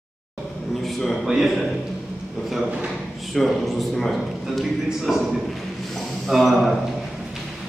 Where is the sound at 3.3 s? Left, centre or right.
Centre.